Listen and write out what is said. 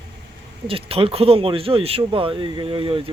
이제 덜커덩거리죠. 이 쇼바 이게 여기.